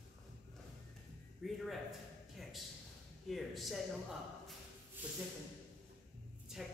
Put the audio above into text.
Redirect kicks here, setting them up for different techniques.